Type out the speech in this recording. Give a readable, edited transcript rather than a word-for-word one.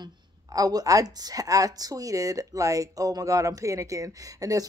I tweeted like, oh my God, I'm panicking. And this